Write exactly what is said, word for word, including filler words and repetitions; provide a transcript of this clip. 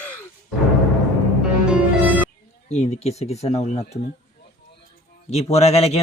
ఏంది కిస కిస నవ్వులు నత్తుంది? ఈ పోరగాళ్ళకి?